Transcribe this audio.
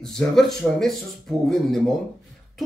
Завършваме с половин лимон.